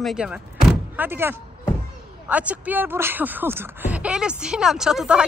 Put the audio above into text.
Egemen. Hadi gel. Açık bir yer buraya bulduk. Elif Sinem çatıda.